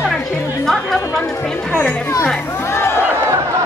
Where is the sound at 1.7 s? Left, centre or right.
Left.